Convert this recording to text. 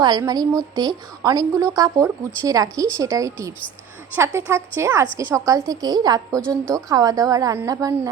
আলমারির মধ্যে অনেকগুলো কাপড় গুছিয়ে রাখি, সেটারই টিপস। সাথে থাকছে আজকে সকাল থেকেই রাত পর্যন্ত খাওয়া দাওয়া, রান্না বান্না।